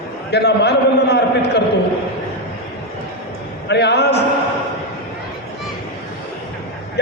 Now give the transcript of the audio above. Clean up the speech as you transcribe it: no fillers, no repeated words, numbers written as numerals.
यांना मानवंदना अर्पित करतो. आणि आज.